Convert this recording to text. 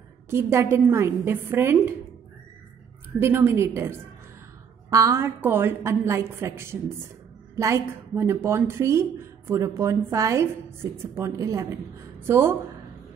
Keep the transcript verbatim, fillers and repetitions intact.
Keep that in mind. Different denominators are called unlike fractions, like one upon three, four upon five, six upon eleven. So